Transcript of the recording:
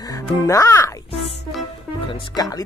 Nice. Keren sekali.